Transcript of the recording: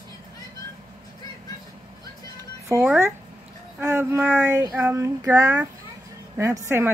4 of my graph. I have to say my